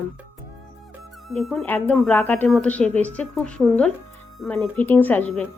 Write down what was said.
দেখুন একদম ব্রা কাটের মতো শেপ এসছে, খুব সুন্দর মানে ফিটিংস আসবে।